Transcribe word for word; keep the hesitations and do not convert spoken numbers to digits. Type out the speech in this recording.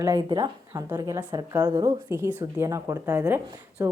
ಇದ್ದೀರಾ, ಅಂಥವ್ರಿಗೆಲ್ಲ ಸರ್ಕಾರದವರು ಸಿಹಿ ಸುದ್ದಿಯನ್ನು ಕೊಡ್ತಾ ಇದ್ದಾರೆ. ಸೊ.